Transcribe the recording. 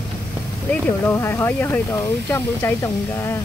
呢條路係可以去到張保仔洞㗎。